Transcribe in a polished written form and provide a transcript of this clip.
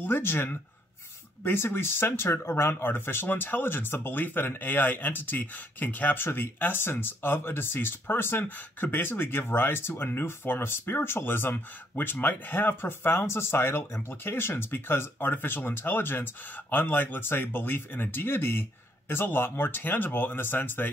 Religion basically centered around artificial intelligence. The belief that an AI entity can capture the essence of a deceased person could basically give rise to a new form of spiritualism, which might have profound societal implications because artificial intelligence, unlike, let's say, belief in a deity, is a lot more tangible in the sense that